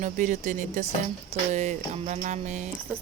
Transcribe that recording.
বিরতি নিতেছে। তো আমরা নামে।